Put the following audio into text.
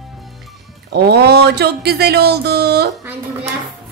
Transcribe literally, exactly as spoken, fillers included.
Oo, çok güzel oldu. Bence biraz.